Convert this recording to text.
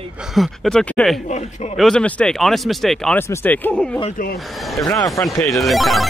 It's okay. Oh my God. It was a mistake. Honest mistake. Honest mistake. Oh my God. If you're not on front page, it doesn't count.